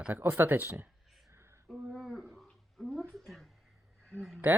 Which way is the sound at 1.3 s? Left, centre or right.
Right.